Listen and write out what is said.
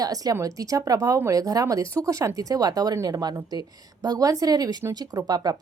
असल्यामुळे तिच्या प्रभावामुळे घरामध्ये सुख शांतीचे वातावरण निर्माण होते. भगवान श्री हरी विष्णूंची कृपा प्राप्त.